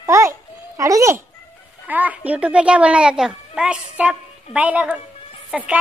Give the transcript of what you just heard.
ओए, आड़ू जी। हाँ। यूट्यूब पे क्या बोलना चाहते हो? बस सब भाई लोग सब्सक्राइब।